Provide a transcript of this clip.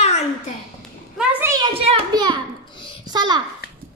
Ma sì che ce l'abbiamo! Salah.